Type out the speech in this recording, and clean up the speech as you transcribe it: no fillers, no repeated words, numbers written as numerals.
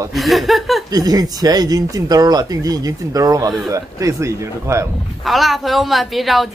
毕竟钱已经进兜了，定金已经进兜了嘛，对不对？这次已经是快了。好了，朋友们别着急。